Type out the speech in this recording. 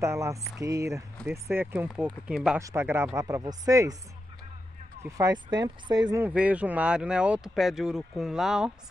Lasqueira. Descer aqui um pouco aqui embaixo para gravar para vocês. Que faz tempo que vocês não vejam o Mário, né? Outro pé de urucum lá, ó.